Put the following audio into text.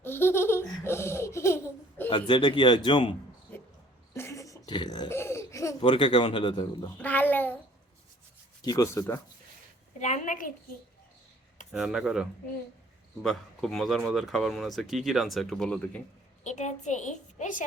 আর জেডে কি হয়? জুম। পরীক্ষা কেমন হলো তাই বলো? ভালো। কি করছো তা? রান্না করছি। রান্না করো? হুম। বাহ, খুব মজার মজার খাবার মনে হচ্ছে। কি কি রাঁধছো একটু বলো দেখি। এটা হচ্ছে স্পেশাল।